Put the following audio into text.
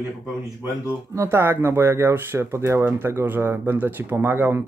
Nie popełnić błędu. No tak, no bo jak ja już się podjąłem tego, że będę ci pomagał, no.